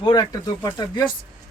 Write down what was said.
বড় একটা দোপাট্টা ভিউয়ার্স।